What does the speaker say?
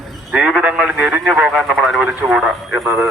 ജീവിതങ്ങൾ ഞെരിഞ്ഞു പോകാൻ നമ്മൾ അനുവദിച്ചുകൂടാ എന്നത്.